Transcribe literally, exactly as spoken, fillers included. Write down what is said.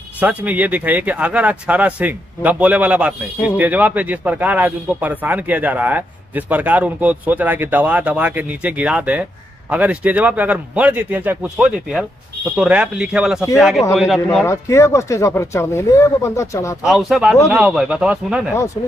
सच में ये दिखाइए कि अगर अक्षरा सिंह, दम बोले वाला बात नहीं, स्टेजवा पे जिस प्रकार आज उनको परेशान किया जा रहा है, जिस प्रकार उनको सोच रहा है कि दबा दबा के नीचे गिरा दे, अगर स्टेजवा पे अगर मर जीती है चाहे कुछ हो जीती है तो तो रैप लिखे वाला सबसे आगे तो ही रहतू। महाराज के एगो स्टेज पर चढ़ने ले एगो बंदा चढ़ा था। आ उसे बात ना हो भाई, बतावा सुना ना। हां सुनी।